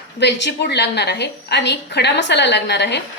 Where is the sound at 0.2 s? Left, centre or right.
Left.